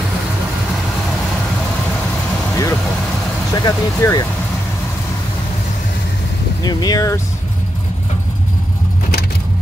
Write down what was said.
Beautiful. Check out the interior. New mirrors.